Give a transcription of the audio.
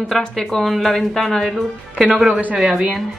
Contraste con la ventana de luz, que no creo que se vea bien.